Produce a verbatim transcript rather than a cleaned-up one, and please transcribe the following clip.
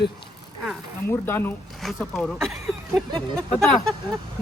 ನಮ್ಮೂರ್ ಡಾನು ಬಸಪ್ಪ ಅವರು. ಗೊತ್ತಾ?